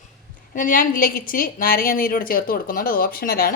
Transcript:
എന്നിട്ട് ഞാൻ ഇതിലേക്ക് ഇച്ചിരി നാരങ്ങ നീരോട് ചേർത്ത് കൊടുക്കുന്നുണ്ട്. അത് ഓപ്ഷണലാണ്.